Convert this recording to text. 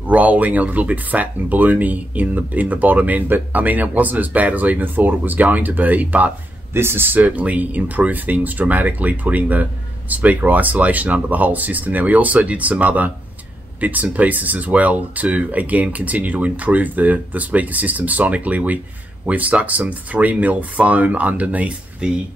Rolling, a little bit fat and bloomy in the bottom end, but I mean, it wasn't as bad as I even thought it was going to be, but this has certainly improved things dramatically, putting the speaker isolation under the whole system. Now, we also did some other bits and pieces as well to, again, continue to improve the speaker system sonically. We've stuck some 3mm foam underneath the